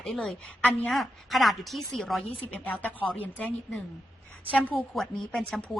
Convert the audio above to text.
ได้เลย อันเนี้ยขนาดอยู่ที่ 420 ml แต่ขอเรียนแจ้งนิดนึง แชมพูขวดนี้เป็นแชมพู